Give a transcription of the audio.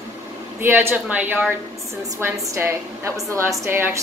The edge of my yard since Wednesday. That was the last day actually.